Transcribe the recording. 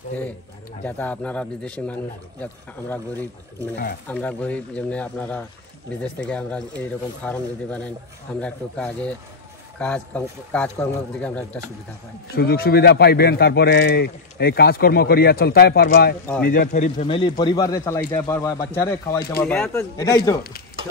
হ্যাঁ, যাতে আপনারা বিদেশি মানুষ, যাতে আমরা গরিব, মানে আমরা গরিব, যেমনি আপনারা বিদেশ থেকে আমরা এইরকম ফার্ম যদি বানান, আমরা একটু কাজকর্মের দিকে আমরা একটা সুবিধা পাই। সুযোগ সুবিধা পাইবেন, তারপরে এই কাজকর্ম করিয়া চলতায় পারবায়, নিজের ফ্যামিলি পরিবাররে চালাইতে পারবায়, বাচ্চারে খাওয়াইতে পারবায়, এটাই তো।